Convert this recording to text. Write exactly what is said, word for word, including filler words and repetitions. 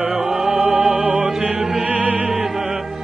Og tilbede.